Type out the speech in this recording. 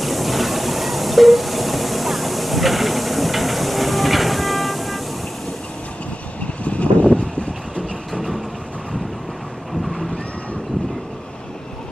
(no speech)